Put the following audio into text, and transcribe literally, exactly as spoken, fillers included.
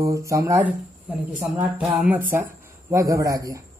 तो साम्राज्य यानी कि सम्राट था अहमद शाह, वह घबरा गया।